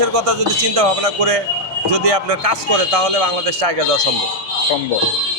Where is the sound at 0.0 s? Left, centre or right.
Right.